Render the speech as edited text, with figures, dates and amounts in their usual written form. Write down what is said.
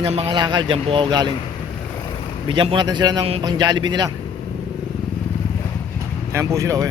Ng mga lakal, dyan po ako galing. Bigyan po natin sila ng pang Jollibee nila. Ayan po sila, oh.